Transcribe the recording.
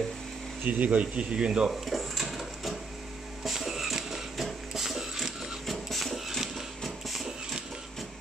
机器可以继续运作。